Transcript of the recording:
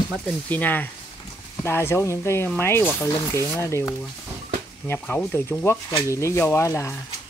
Made in China. Đa số những cái máy hoặc là linh kiện đều nhập khẩu từ Trung Quốc, là vì lý do là.